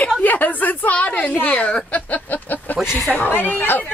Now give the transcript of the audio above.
Yes, it's hot in here. What'd she say? Oh.